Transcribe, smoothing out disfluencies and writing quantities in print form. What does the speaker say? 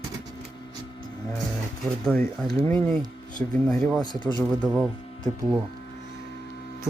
Твердий алюміній, щоб він нагрівався, теж видавав тепло.